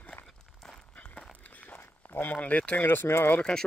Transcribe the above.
Om man är lite tyngre som jag, ja då kanske.